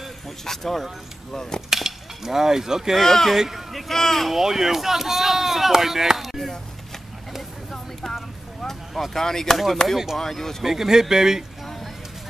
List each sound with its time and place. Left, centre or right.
0.5 s speech: centre
1.7 s a sound: centre
2.9 s speech: centre
3.3 s speech: centre
3.9 s speech: centre
4.3 s speech: centre
7.7 s a sound: centre
8.6 s speech: centre
10.6 s speech: centre